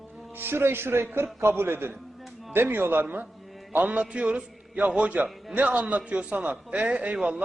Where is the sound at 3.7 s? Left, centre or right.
Right.